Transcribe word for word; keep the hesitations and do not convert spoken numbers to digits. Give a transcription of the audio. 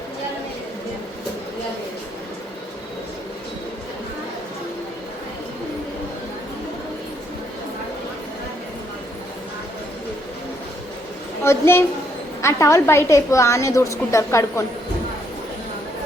వదినే, ఆ టవల్ బయట అయిపో, ఆనే తుడుచుకుంటారు కడుక్కొని.